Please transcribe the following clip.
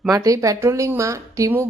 માટે પેટ્રોલિંગમાં ટીમો.